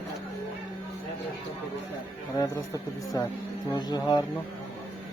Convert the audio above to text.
Ребра 150. Ребра 150. Дуже гарно.